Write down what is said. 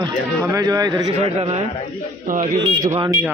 हमें जो है इधर की साइड जाना है, आगे कुछ दुकान यहाँ।